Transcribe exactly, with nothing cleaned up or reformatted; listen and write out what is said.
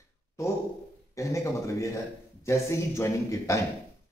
तो कहने का मतलब यह है, जैसे ही ज्वाइनिंग के टाइम।